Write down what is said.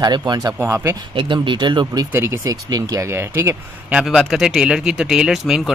सारे पॉइंट्स आपको वहाँ पे एकदम डिटेल्ड और ब्रीफ तरीके से एक्सप्लेन किया गया है, ठीक है। यहाँ पे बात करते हैं टेलर की, तो टेलर्स मेन।